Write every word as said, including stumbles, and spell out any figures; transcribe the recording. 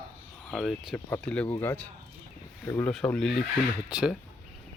আর হচ্ছে পাতিলেবু গাছ, এগুলো সব লিলি ফুল হচ্ছে।